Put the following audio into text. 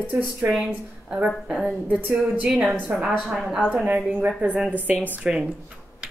The two strains, the two genomes from Aschheim and Altenerding represent the same strain.